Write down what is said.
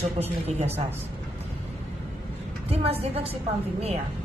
Όπως είναι και για σας. Τι μας δίδαξε η πανδημία;